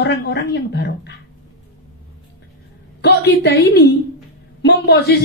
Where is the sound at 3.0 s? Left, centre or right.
Left.